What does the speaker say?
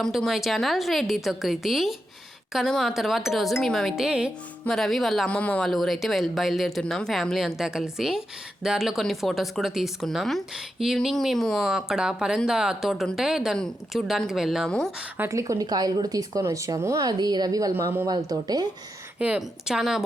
To my channel రెడ్డితో కృతి. కనుమ ఆ తర్వాత రోజు మేమైతే మా రవి వాళ్ళ అమ్మమ్మ వాళ్ళ ఊరైతే బయలుదేరుతున్నాం ఫ్యామిలీ అంతా కలిసి. దారిలో కొన్ని ఫొటోస్ కూడా తీసుకున్నాం. ఈవినింగ్ మేము అక్కడ పరంద తోట ఉంటే దాన్ని చూడ్డానికి వెళ్ళాము. అట్లే కొన్ని కాయలు కూడా తీసుకొని వచ్చాము. అది రవి వాళ్ళ మామ వాళ్ళ తోటే. చాలా.